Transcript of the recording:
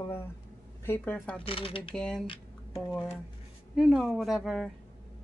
Paper if I did it again, or you know, whatever.